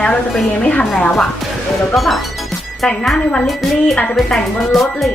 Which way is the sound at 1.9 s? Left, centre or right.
Centre.